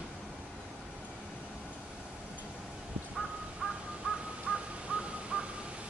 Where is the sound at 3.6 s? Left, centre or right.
Right.